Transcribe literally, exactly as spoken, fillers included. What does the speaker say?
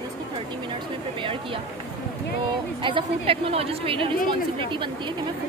इसको thirty minutes में prepare किया। तो as a food technologist मेरी रिस्पॉन्सिबिलिटी बनती है कि मैं।